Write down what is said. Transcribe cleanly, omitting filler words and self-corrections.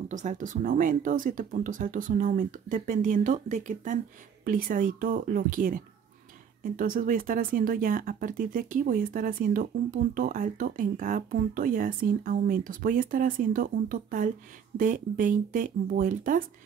Puntos altos un aumento, 7 puntos altos un aumento, dependiendo de qué tan plisadito lo quieren. Entonces voy a estar haciendo ya a partir de aquí, voy a estar haciendo un punto alto en cada punto ya sin aumentos. Voy a estar haciendo un total de 20 vueltas.